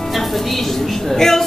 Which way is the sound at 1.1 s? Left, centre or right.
Centre.